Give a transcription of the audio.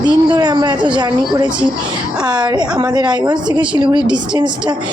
দিন ধরে আমরা এত জার্নি করেছি, আর আমাদের রায়গঞ্জ থেকে শিলিগুড়ির ডিস্টেন্সটা।